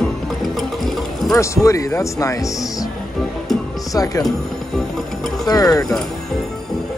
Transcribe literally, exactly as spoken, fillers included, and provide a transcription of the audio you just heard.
First Woody, that's nice. Second, third.